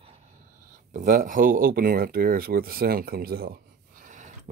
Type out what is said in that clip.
But that whole opening right there is where the sound comes out.